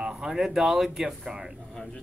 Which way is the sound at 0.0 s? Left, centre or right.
Centre.